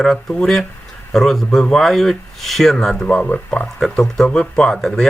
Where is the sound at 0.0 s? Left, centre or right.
Centre.